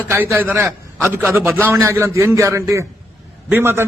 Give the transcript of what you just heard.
ಕಾಯ್ತಾ ಇದ್ದಾರೆ. ಅದಕ್ಕೆ ಅದು ಬದಲಾವಣೆ ಆಗಿಲ್ಲ ಅಂತ ಏನ್ ಗ್ಯಾರಂಟಿ? ಭೀಮಾ?